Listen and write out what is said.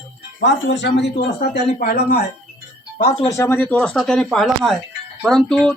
5 वर्षामध्ये तो रस्ता त्यांनी पाहिला नाही. 5 वर्षामध्ये तो रस्ता त्यांनी पाहिला नाही, परंतु.